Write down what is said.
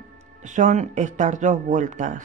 son estas dos vueltas.